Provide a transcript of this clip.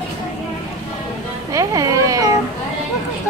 Hey.